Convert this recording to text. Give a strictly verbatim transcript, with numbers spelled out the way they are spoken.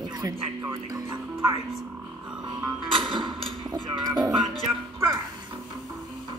That door to go down the pipes. Oh, you're a bunch of birds.